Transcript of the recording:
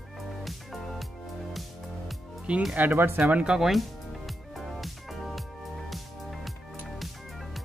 King Edward VII का coin.